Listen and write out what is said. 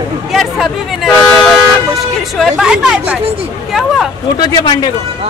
यार सभी विनर होते हैं, वो इतना मुश्किल शो है। Bye bye bye. क्या हुआ? फोटो दिया पांडे को।